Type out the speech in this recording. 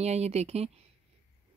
ये देखें।